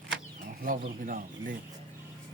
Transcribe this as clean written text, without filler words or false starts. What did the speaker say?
เอาลองเบิ่งพี่น้องเลข